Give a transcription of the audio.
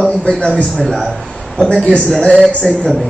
Invite namin sa kanila, pag nag-guest sila, na-excite kami.